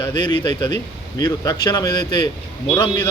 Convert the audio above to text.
అదే రీతి అవుతుంది. మీరు తక్షణం ఏదైతే మొరం మీద.